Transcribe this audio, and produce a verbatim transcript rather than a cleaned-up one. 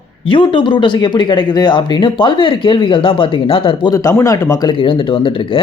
YouTube ரூட்டர்ஸுக்கு எப்படி கிடைக்குது அப்படின்னு பல்வேறு கேள்விகள் தான் பார்த்தீங்கன்னா தற்போது தமிழ்நாட்டு மக்களுக்கு எழுந்துட்டு வந்துட்டு இருக்கு.